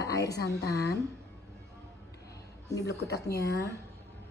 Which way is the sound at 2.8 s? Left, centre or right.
Left.